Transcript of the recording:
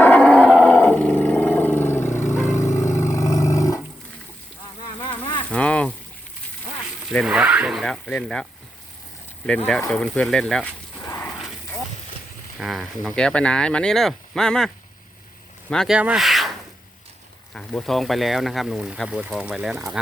อ๋อ เล่นแล้วเล่นแล้วเล่นแล้ว เล่นแล้วเจอเพื่อนๆเล่นแล้ว น้องแก้วไปไหนมานี่เร็วมามา มาแก้วมา บัวทองไปแล้วนะครับนู่นนะครับบัวทองไปแล้วนะอาบน้ำ